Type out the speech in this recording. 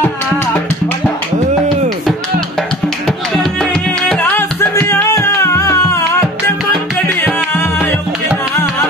راس نہیں آیا تے میں کڈھیاں اوکھیاں۔